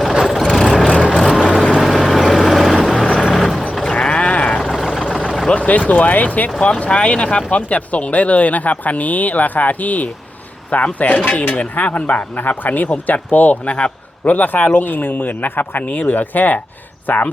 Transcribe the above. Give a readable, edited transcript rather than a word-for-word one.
รถสวยๆ เช็คพร้อมใช้นะครับ พร้อมจัดส่งได้เลยนะครับ คันนี้ราคาที่ 345,000 บาทนะครับ คันนี้ผมจัดโปรนะครับ ลดราคาลงอีก 10,000นะครับ คันนี้เหลือแค่